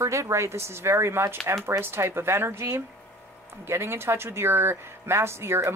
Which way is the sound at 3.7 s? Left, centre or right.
Right.